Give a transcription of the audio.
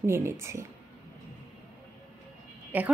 নিয়ে নিচ্ছি। এখন।